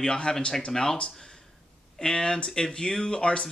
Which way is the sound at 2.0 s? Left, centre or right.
Centre.